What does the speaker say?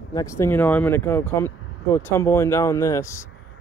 Next thing you know, I'm gonna go tumbling down this.